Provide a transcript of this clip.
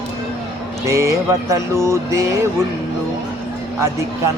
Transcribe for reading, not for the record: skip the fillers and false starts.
దేవతలు దేవుళ్ళు అది.